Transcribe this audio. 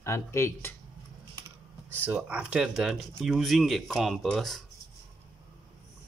and 8. So after that, using a compass,